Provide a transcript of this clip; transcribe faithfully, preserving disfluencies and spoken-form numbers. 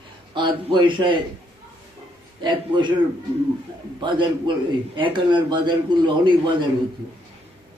আধ পয়সায় এক পয়সার বাজার করে, এক আনার বাজার করলে অনেক বাজার হতো।